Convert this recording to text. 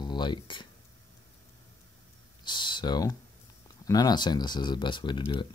Like so. And I'm not saying this is the best way to do it.